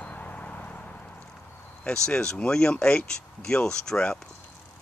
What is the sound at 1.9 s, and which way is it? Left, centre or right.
Speech, centre.